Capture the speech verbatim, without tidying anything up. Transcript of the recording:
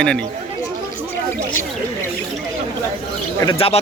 নি। এটা যাবা।